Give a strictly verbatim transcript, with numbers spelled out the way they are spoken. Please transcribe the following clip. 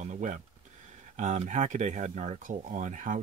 On the web. Um, Hackaday had an article on how